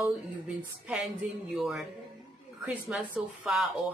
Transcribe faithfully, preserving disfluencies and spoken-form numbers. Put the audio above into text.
You've been spending your Christmas so far, or